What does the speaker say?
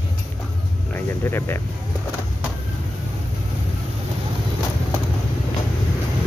Này nhìn thấy đẹp đẹp.